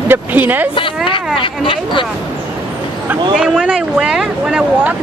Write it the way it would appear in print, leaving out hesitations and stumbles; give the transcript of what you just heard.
The penis? Yeah, and the apron. Then when I walk,